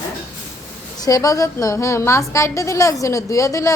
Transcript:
সেবা যত্ন। হ্যাঁ, মাছ কাটতে দিলে একজনে, ধুয়ে দিলে।